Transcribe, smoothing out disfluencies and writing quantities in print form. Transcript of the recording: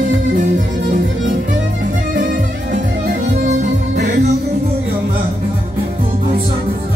Eganım bu yana, tutulsa.